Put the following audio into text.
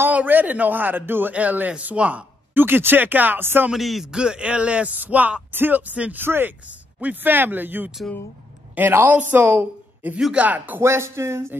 Already know how to do an LS swap. You can check out some of these good LS swap tips and tricks. We family, YouTube. And also, if you got questions and